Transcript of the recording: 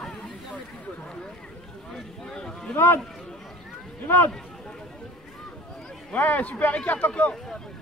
Ivan! Ivan! Ouais, super, écarte encore.